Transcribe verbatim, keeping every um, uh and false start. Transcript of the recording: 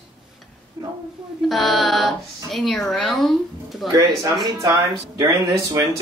No, Uh, in your room? Grace, how many times during this winter?